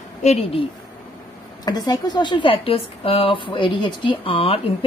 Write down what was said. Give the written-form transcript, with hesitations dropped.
ADD. The psychosocial factors of ADHD are impaired.